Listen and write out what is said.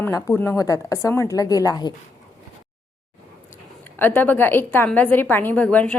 पूर्ण होतात असं म्हटलं गेलं आहे. आता बघा, एक तांब्या जरी पाणी भगवान